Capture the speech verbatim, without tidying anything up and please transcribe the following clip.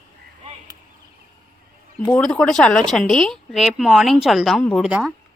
బూడిద కూడా చల్లొచ్చండి, రేపు మార్నింగ్ చల్లుదాం బూడిద.